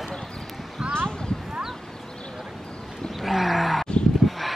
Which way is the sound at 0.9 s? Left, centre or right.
Left.